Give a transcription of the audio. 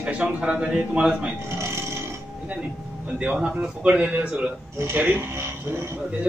कशाहून खराब झाले हे तुम्हालाच माहिती आहे, ठीक आहे नाही? पण देवानं आपल्याला फुकट दिलेलं सगळं शरीर, पण त्याच्या.